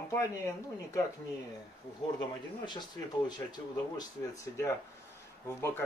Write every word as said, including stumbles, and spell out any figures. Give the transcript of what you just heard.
Компании, ну никак не в гордом одиночестве, получать удовольствие, сидя в бокале.